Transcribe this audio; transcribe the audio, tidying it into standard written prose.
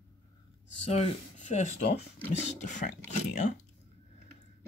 So first off, Mr. Frank here.